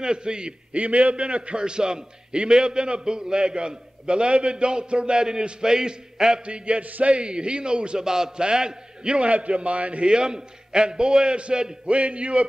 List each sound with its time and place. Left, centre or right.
0.0 s a man's voice: right
0.7 s a man's voice: right; by 6.4 s centre
6.4 s a sound: right
7.1 s a man's voice: right